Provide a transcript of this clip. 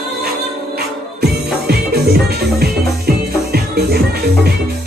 (no speech)